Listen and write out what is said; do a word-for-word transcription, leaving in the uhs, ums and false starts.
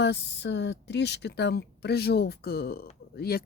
Вас е, трішки там прижовк, як.